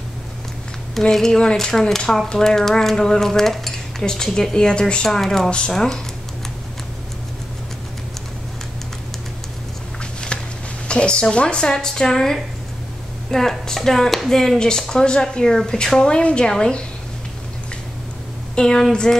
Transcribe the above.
Maybe you want to turn the top layer around a little bit just to get the other side also. Okay, so once that's done, then just close up your petroleum jelly and then